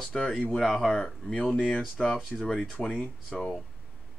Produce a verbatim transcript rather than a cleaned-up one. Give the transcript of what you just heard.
Even without her Mjolnir and stuff, she's already twenty. So.